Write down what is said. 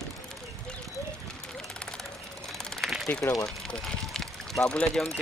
तिकडं वर बाबूला जेवण.